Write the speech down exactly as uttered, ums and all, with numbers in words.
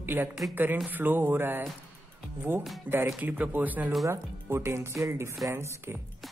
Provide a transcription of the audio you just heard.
Electric current flow हो रहा है वो डायरेक्टली प्रोपोर्शनल होगा पोटेंशियल डिफरेंस के।